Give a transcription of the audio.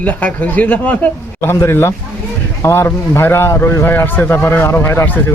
আলহামদুলিল্লাহ, আমার ভাইরা রবি ভাই আসছে, তারপরে আরো ভাইরা আসছে।